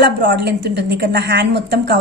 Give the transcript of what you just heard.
Broad length ఉంటుంది. ఇక్కడ నా హ్యాండ్ మొత్తం.